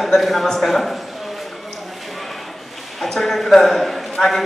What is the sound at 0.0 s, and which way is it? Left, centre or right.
Speech, centre.